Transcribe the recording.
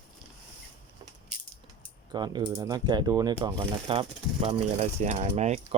ก่อนอื่นเราต้องแกะดูในกล่องก่อนนะครับ ว่ามีอะไรเสียหายไหม